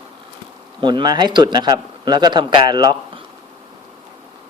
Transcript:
หมุนมาให้สุดนะครับ แล้วก็ทำการล็อก